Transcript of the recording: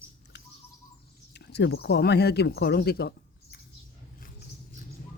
ซื้อบักขอมาให้เรากินบักขอลงติ๊กต็อก